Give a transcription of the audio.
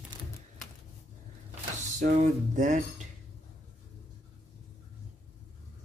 So that.